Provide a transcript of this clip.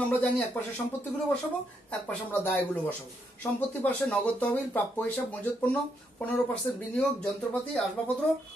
আমরা জানি এক পাশে সম্পত্তিগুলো বসাবো, এক পাশে আমরা দায়গুলো বসাবো। সম্পত্তি পাশে নগদ তহবিল, প্রাপ্য হিসাব, মজুত পণ্য, 15% বিনিয়োগ, যন্ত্রপাতি, আসবাবপত্র।